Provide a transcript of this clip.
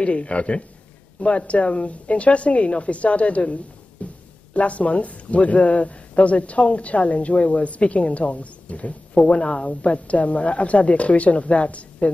Okay. But interestingly enough, it started last month with there was a tongue challenge where it was speaking in tongues for 1 hour. But after the expiration of that, then